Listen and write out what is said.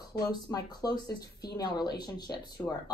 My closest female relationships who are